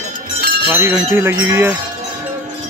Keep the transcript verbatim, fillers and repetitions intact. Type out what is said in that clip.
बाकी घंटी लगी हुई है।